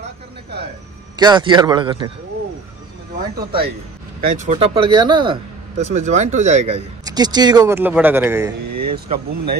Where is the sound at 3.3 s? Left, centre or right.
Right; by 8.5 s centre.